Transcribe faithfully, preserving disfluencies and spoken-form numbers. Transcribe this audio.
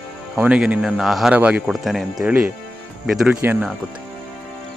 ಅವನಿಗೆ ನಿನ್ನನ್ನು ಆಹಾರವಾಗಿ ಕೊಡ್ತೇನೆ ಅಂತೇಳಿ ಬೆದರಿಕೆಯನ್ನು ಹಾಕುತ್ತೆ.